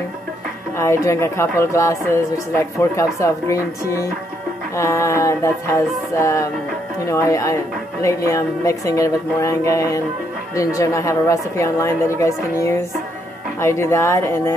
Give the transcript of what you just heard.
I drink a couple glasses, which is like 4 cups of green tea that has, you know, I lately I'm mixing it with moringa and ginger, and I have a recipe online that you guys can use. I do that, and then.